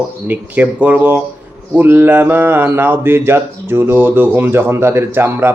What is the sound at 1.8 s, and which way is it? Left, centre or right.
Speech, right.